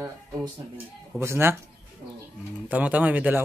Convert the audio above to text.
Ubos na din. Ubos na? Oo. Tama-tama, may dala.